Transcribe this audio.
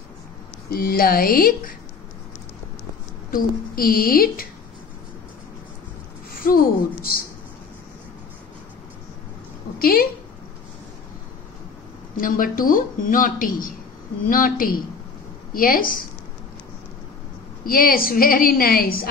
like to eat fruits. Okay. Number 2, naughty. Naughty. Yes. Yes, very nice.